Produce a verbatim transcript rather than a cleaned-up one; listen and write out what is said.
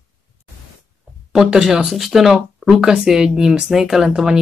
Podtrženo sečteno, Lucas je jedním z nejtalentovanějších.